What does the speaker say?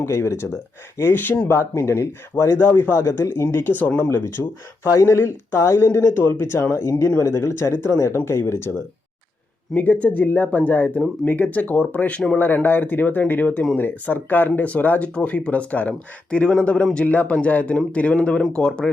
കൈവരിച്ചത്. ഏഷ്യൻ ബാഡ്മിന്റണിൽ വനിതാ വിഭാഗത്തിൽ ഇന്ത്യക്ക് സ്വർണം ലഭിച്ചു. ഫൈനലിൽ തായ്ലൻഡിനെ തോൽപ്പിച്ചാണ് ഇന്ത്യൻ വനിതകൾ ചരിത്ര നേട്ടം കൈവരിച്ചത്. മികച്ച ജില്ലാ പഞ്ചായത്തിനും മികച്ച കോർപ്പറേഷനുമുള്ള 2022-23 സർക്കാരിന്റെ സ്വരാജ് ട്രോഫി പുരസ്കാരം തിരുവനന്തപുരം ജില്ലാ പഞ്ചായത്തിനും തിരുവനന്തപുരം കോർപ്പറേഷൻ.